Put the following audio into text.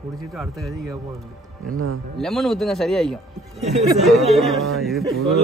குடிச்சிட்டு அடுத்த கதை கேட்போம். என்ன லெமன் ஊத்துங்க, சரியாயிக்கும். இது புது.